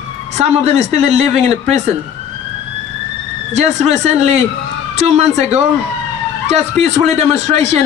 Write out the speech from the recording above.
Some of them is still living in prison. Just recently, 2 months ago, just peacefully demonstration.